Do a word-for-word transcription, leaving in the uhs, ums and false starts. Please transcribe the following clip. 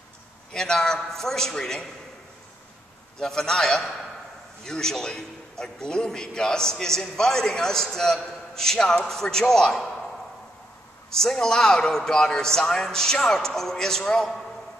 In our first reading, Zephaniah, usually a gloomy Gus, is inviting us to shout for joy. Sing aloud, O daughter Zion, shout, O Israel.